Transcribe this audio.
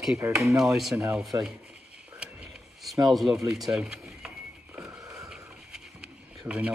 Keep everything nice and healthy. Smells lovely too. Covering